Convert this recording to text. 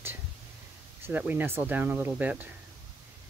So that we nestle down a little bit.